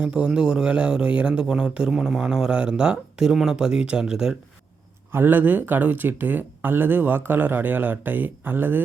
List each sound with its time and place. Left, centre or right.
0.0 s speech: centre
5.1 s speech: right